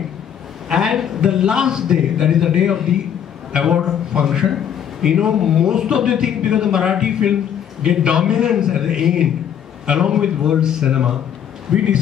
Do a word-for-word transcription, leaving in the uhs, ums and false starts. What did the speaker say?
And the last day, that is the day of the award function, you know, most of the things, because the Marathi films get dominance at the end, along with world cinema, we